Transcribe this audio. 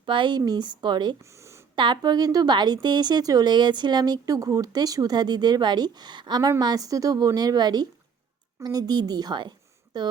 সবাই মিস করে। তারপর কিন্তু বাড়িতে এসে চলে গেছিলাম একটু ঘুরতে সুধাদিদের বাড়ি, আমার মাসতুতো বোনের বাড়ি, মানে দিদি হয়। তো।